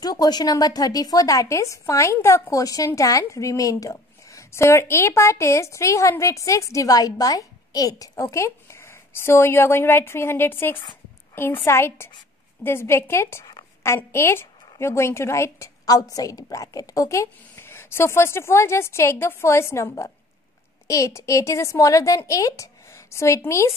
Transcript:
To question number 34, that is find the quotient and remainder. So your A part is 306 divided by 8. Okay, so you are going to write 306 inside this bracket and 8 you are going to write outside the bracket. Okay, so first of all just check the first number 8. 8 is smaller than 8, so it means